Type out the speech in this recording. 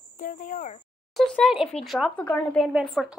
There they are. Also said if you drop the Garten of Banban 4